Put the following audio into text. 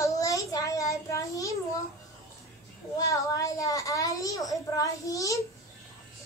صليت على إبراهيم وعلى آل إبراهيم.